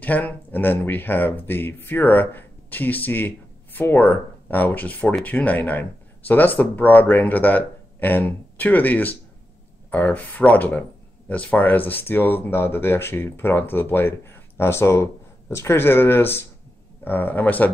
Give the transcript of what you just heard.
and then we have the Fura TC4, which is $42.99. So that's the broad range of that, and two of these are fraudulent as far as the steel that they actually put onto the blade. So as crazy as it is, I myself